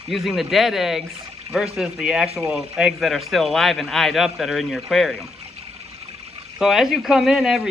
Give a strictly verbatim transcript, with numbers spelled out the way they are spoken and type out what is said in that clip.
using the dead eggs versus the actual eggs that are still alive and eyed up that are in your aquarium. So as you come in every